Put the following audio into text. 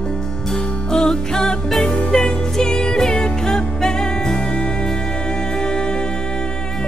โอ้ข้าเป็นดังที่เรียกข้าเป็น